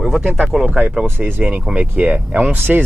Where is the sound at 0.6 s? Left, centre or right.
Centre.